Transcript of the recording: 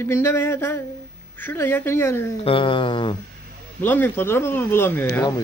Dibinde veya da şurada yakın yani. Ha, Bulamıyor, fotoğrafı bulamıyor ya. Bulamıyor.